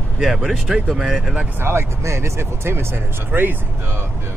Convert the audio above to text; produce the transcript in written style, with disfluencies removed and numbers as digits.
Yeah, but it's straight though, man. And like I said, I like the, man, this infotainment center is crazy. The